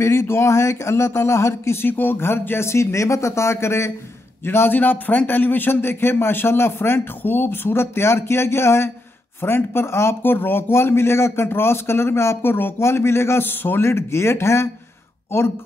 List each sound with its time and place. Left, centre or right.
0.0 s speech: left
4.5 s a man's voice: left
10.2 s speech: left
12.8 s speech: left
13.5 s a man's voice: left
13.8 s speech: left
15.3 s a man's voice: left